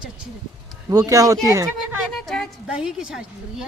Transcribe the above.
अच्छी रहती। वो क्या होती है? दही की छाछ।